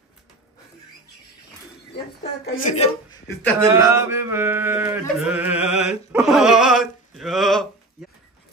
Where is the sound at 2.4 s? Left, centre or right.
Left.